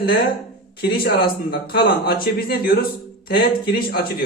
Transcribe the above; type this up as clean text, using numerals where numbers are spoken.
Ile kiriş arasında kalan açı biz ne diyoruz? Teğet kiriş açı diyoruz.